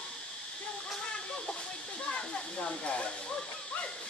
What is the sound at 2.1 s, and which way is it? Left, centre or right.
Hiss, left.